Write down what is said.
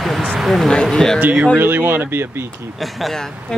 Yeah, do you really want to be a beekeeper? Yeah.